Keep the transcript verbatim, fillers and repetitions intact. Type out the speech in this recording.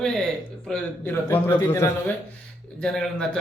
ಇರುತ್ತೆ. ಪ್ರತಿದಿನನೂ ಜನಗಳನ್ನ.